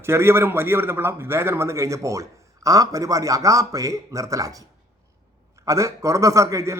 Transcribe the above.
ചെറിയവരും വലിയവരും തമ്മിലുള്ള വിവേചനം വന്നു കഴിഞ്ഞപ്പോൾ ആ പരിപാടി അഗാപ്പയെ നിർത്തലാക്കി. അത് കൊറിന്തോസുകാർക്ക് എഴുതിയ